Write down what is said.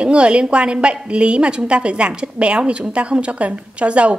Những người liên quan đến bệnh lý mà chúng ta phải giảm chất béo thì chúng ta không cần cho dầu.